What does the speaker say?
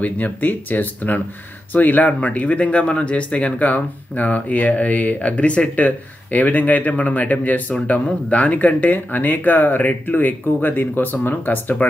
విజ్ఞప్తి చేస్తున్నాను. సో ఇలా అనమాట. ఈ విధంగా మనం చేస్తే కనుక ఈ అగ్రిసెట్ ఏ విధంగా అయితే మనం అటెంప్ట్ చేస్తూ ఉంటామో దానికంటే అనేక రెట్లు ఎక్కువగా దీనికోసం మనం కష్టపడాలి.